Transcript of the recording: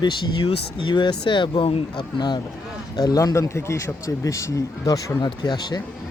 বেশি ইউএসএ এবং আপনার লন্ডন থেকেই সবচেয়ে বেশি দর্শনার্থী আসে।